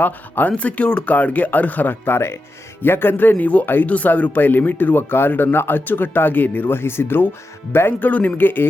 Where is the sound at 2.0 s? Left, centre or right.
Left.